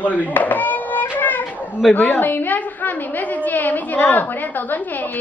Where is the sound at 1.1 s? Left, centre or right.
Left.